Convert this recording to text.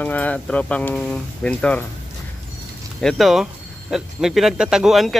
Mga tropang mentor. Ito, may pinagtataguan ka.